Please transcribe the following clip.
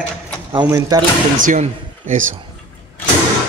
Aumentar la tensión, eso.